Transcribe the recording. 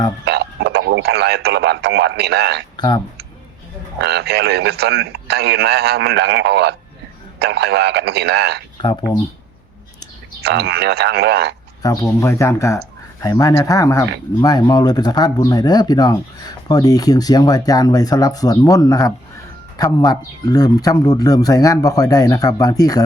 บ ก็บ่ต้องลงทุนหลาย ตัวละบาท 2 บาทนี่นะ ครับ แค่เลยไปสนทางอื่นนะฮะ มันดังเขาก็จั่งค่อยว่ากันจังซี่นะ ครับผม ตามแนวทางเด้อ ครับผม พระอาจารย์ก็ให้มาแนวทางนะครับ มาให้หมอรวยเป็นสะพานบุญให้เด้อพี่น้อง พอดีเครื่องเสียงพระอาจารย์ไว้สำหรับสวดมนต์นะครับ ทำวัตรเริ่มชำรุด เริ่มใช้งานบ่ค่อยได้นะครับ บางทีก็